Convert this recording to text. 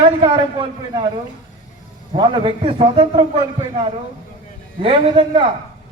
అధికారం కోల్పోయినారు, వాళ్ళ వ్యక్తి స్వతంత్రం కోల్పోయినారు. ఏ విధంగా?